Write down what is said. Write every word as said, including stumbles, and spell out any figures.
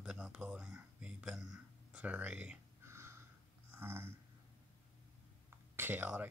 Been uploading. We've been very um, chaotic.